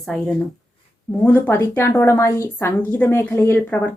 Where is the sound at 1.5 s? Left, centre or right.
Left.